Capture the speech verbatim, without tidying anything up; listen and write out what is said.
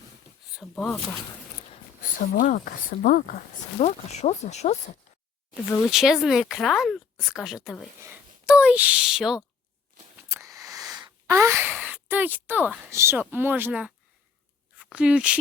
Собака. Собака, собака, собака, що це, що це? Величезний екран, скажете ви. То й що? А то й то, що можна включити.